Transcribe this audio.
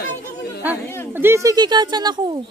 Ah, di sige, kahit saan ako.